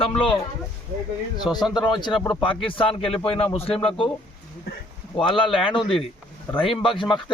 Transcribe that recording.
గతంలో స్వతంత్రం వచ్చినప్పుడు పాకిస్తాన్కి వెళ్ళిపోయిన ముస్లింలకు వాళ్ళ ల్యాండ్ ఉంది. ఇది రహీం బక్ష్.